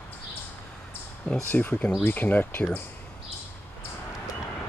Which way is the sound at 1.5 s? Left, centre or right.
Left.